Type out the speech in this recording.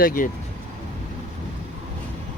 Gate.